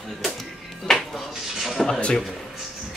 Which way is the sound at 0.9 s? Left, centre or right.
Centre.